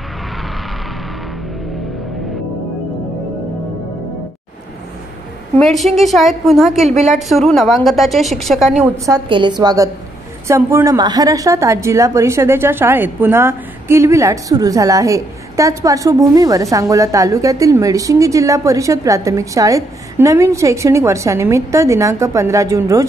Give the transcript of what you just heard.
मेडशिंगी शाळेत पुन्हा किलबिलाट सुरू, नवांगताचे शिक्षकांनी उत्साहात केले स्वागत. संपूर्ण महाराष्ट्रात आज जिल्हा परिषदेच्या शाळेत पुन्हा किलबिलाट सुरू झाला आहे. त्याच पार्श्वभूमीवर सांगोला तालुक्यातील मेडशिंगी जिल्हा परिषद प्राथमिक शाळेत नवीन शैक्षणिक वर्षानिमित्त दिनांक 15 जून रोजी.